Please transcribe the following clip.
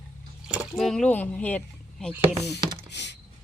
เบิ่งลุงเฮ็ดให้กิน